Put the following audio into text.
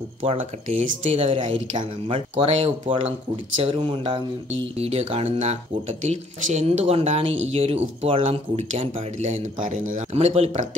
ഉപ്പുവെള്ളമൊക്കെ taste ചെയ്തവരായിരിക്കാം നമ്മൾ. കുറേ ഉപ്പുവെള്ളം കുടിച്ചവരും ഉണ്ടാകും ഈ വീഡിയോ കാണുന്ന കൂട്ടത്തിൽ. പക്ഷെ എന്തുകൊണ്ടാണ് ഈ ഒരു ഉപ്പുവെള്ളം കുടിക്കാൻ പാടില്ല എന്ന് പറയുന്നത്? നമ്മളിപ്പോൾ